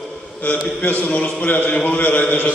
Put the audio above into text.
Підписано розпорядження голови райдержадміністрації.